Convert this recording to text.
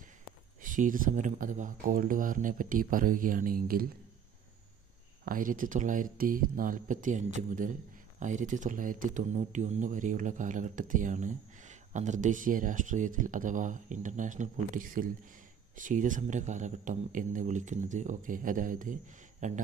ശീതസമരം അഥവാ കോൾഡ് വാറിനെ പറ്റി പറയുകയാണെങ്കിൽ 1945 മുതൽ 1991 വരെയുള്ള കാലഘട്ടത്തെയാണ് അന്തർദേശീയ രാഷ്ട്രീയത്തിൽ അഥവാ ഇന്റർനാഷണൽ പൊളിറ്റിക്സിൽ ശീതസമര കാലഘട്ടം എന്ന് വിളിക്കുന്നത്. ഓക്കെ, അതായത് രണ്ടാം